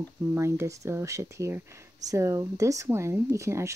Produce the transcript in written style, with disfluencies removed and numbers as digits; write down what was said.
Mind this little shit here. So this one you can actually